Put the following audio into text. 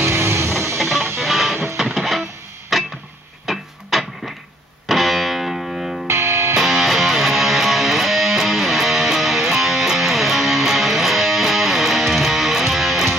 (no speech)